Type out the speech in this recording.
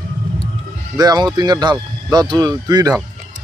দে আমাকে তিনটা ঢাল দাও, তুই ঢাল।